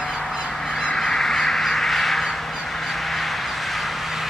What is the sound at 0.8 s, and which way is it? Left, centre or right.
Duck, centre.